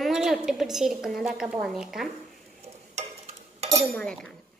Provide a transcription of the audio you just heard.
നമ്മൾ ഒട്ടിപ്പിടിച്ചിരിക്കുന്നതൊക്കെ പോന്നേക്കാം. കുരുമുളകാണ്.